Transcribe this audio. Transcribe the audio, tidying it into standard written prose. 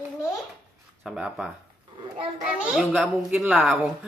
Ini. Sampai apa? Sampai ini. Ya nggak mungkin lah.